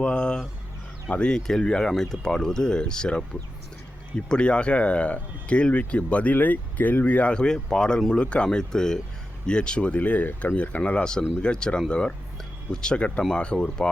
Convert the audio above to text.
அதையும் கேள்வியாக அமைத்து பாடுவது சிறப்பு. இப்படியாக கேள்விக்கு பதிலை கேள்வியாகவே பாடல் முழுக்க அமைத்து இயற்றுவதிலே கவிஞர் கண்ணதாசன் மிகச் சிறந்தவர். உச்சகட்டமாக ஒரு